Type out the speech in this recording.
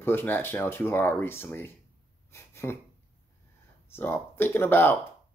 Pushing that channel too hard recently. So I'm thinking about